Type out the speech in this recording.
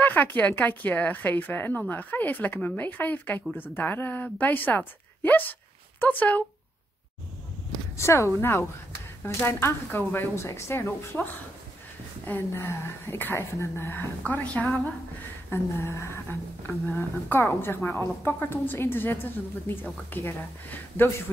Daar ga ik je een kijkje geven en dan ga je even lekker met me mee. Ga je even kijken hoe dat er daarbij staat. Yes, tot zo! Zo, nou, we zijn aangekomen bij onze externe opslag. En ik ga even een karretje halen. Een kar om zeg maar alle pakkartons in te zetten, zodat ik niet elke keer doosje voor